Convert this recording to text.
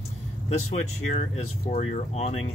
This switch here is for your awning.